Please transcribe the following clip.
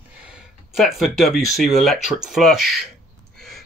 Thetford WC with electric flush.